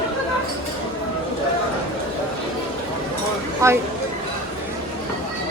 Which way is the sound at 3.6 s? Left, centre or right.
Centre.